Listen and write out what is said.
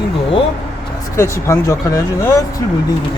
자, 스크래치 방지 역할을 해주는 스틸 몰딩으로.